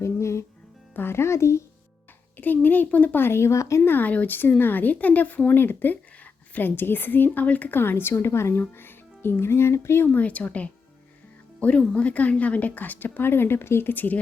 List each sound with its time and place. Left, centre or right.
0.0 s music: left
0.9 s speech: left
2.4 s speech: left
3.8 s a woman's voice: left
8.1 s speech: left
10.1 s a woman's voice: left